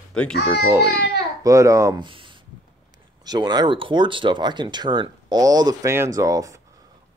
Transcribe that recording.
Thank you for calling. But so when I record stuff, I can turn all the fans off.